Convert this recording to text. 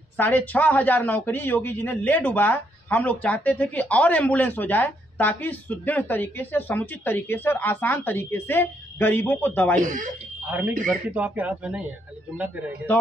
6,500 नौकरी योगी जी ने ले डूबा। हम लोग चाहते थे कि और एम्बुलेंस हो जाए ताकि सुदृढ़ तरीके से, समुचित तरीके से और आसान तरीके से गरीबों को दवाई मिल सके। आर्मी की भर्ती तो आपके हाथ में नहीं है, खाली जुमला दे रहे हैं।